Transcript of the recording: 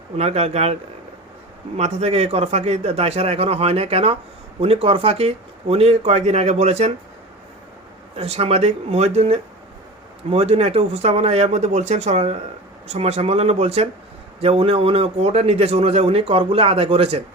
ওনার মাথা থেকে কর ফাঁকি দায়সারা এখনও হয় না। কেন উনি কর ফাঁকি, উনি কয়েকদিন আগে বলেছেন, সাংবাদিক মহিউদ্দিন একটা উপস্থাপনা এর মধ্যে বলছেন, সংবাদ সম্মেলনে বলছেন যে উনি কোর্টের নির্দেশ অনুযায়ী উনি করগুলো আদায় করেছেন।